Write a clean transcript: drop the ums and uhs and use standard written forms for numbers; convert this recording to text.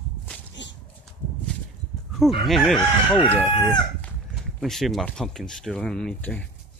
Whew, man, it is cold out here. Let me see if my pumpkin's still underneath there.